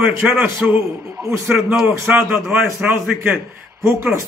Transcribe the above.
Večeras usred Novog Sada 20 razlike pukla.